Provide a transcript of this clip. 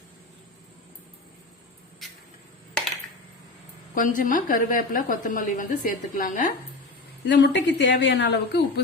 கொஞ்சமா கருவேப்பிலை கொத்தமல்லி வந்து சேர்த்துக்கலாங்க. இந்த முட்டைக்கு தேவையான அளவுக்கு உப்பு.